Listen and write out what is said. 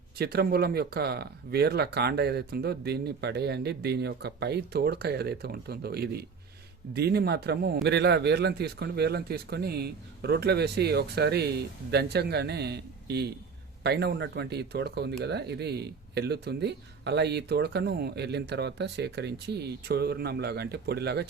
చిత్రమూలం యొక్క వేర్ల కాండ ఏదైతే ఉందో దీన్ని పడేయండి. దీని యొక్క పై తోడక ఏదైతే ఉంటుందో దీన్ని మాత్రము మీరు ఇలా వేర్లను తీసుకొని రోట్లో వేసి ఒకసారి దంచంగానే ఈ పైన ఉన్నటువంటి ఈ తోడక ఉంది కదా, ఇది ఎల్లుతుంది. అలా ఈ తోడకను వెళ్ళిన తర్వాత సేకరించి చూర్ణంలాగా అంటే పొడిలాగా.